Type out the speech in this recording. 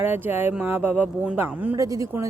যায়, মা বাবা বোন বা আমরা যদি কোনো।